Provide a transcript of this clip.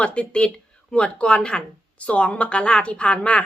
วดติดๆ งวดก่อนหั้น 2 มกราที่ผ่านมา